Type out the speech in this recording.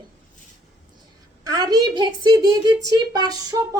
আরি ভেক্সি দিয়ে দিচ্ছি 500।